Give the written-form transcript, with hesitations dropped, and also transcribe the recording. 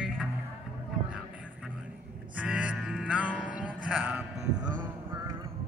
Now everybody sitting on top of the world.